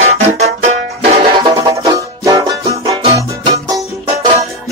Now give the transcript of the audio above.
(no speech)